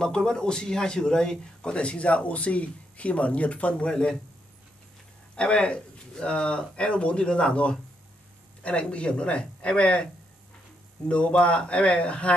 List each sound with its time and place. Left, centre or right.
0.0 s a man's voice: centre
5.3 s a man's voice: centre
11.1 s speech: centre